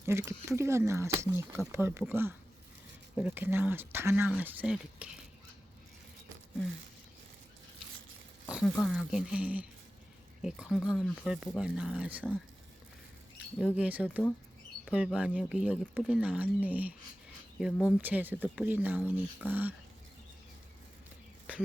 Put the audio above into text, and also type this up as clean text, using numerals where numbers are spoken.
이렇게 뿌리가 나왔으니까 bulb가 이렇게 나와서 다 나왔어요. 이렇게. 건강하긴 해. 이 건강한 bulb가 나와서 여기에서도 bulb 아니 여기 뿌리 나왔네. 이 몸체에서도 뿌리 나오니까.